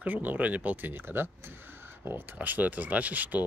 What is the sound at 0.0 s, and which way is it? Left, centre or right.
Speech, right.